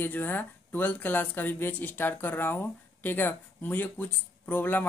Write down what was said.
जो है 12th class का भी बैच स्टार्ट कर रहा हूँ, ठीक है। मुझे कुछ प्रॉब्लम।